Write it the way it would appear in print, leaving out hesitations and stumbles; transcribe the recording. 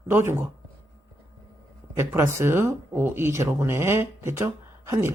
넣어준 거. 100 플러스 5, 2 제로분의 됐죠? 한 일.